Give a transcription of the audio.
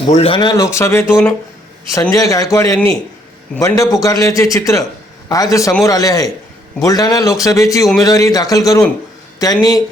बुलढाणा लोकसभेतून संजय गायकवाड यांनी बंड पुकारल्याचे चित्र आज समोर आले आहे. बुलढाणा लोकसभेची उमेदवारी दाखल करून त्यांनी.